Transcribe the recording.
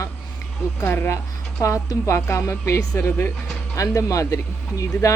உட்கார்றா, பார்த்தும் பார்க்காம பேசுறது, அந்த மாதிரி இதுதான்.